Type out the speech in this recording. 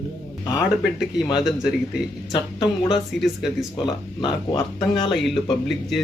ఆడబిడ్డకి ఈ మాదిరి జరిగితే చట్టం కూడా సీరియస్గా తీసుకోవాలా? నాకు అర్థం కాల వీళ్ళు పబ్లిక్.